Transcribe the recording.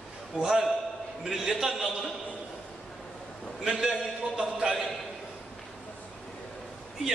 وهذا من اللي قنطنا من لا يتوقف التعليم. هي.